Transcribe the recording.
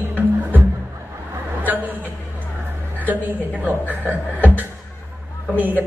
เจ้านี่เห็นยังหลบ ก็มีกัน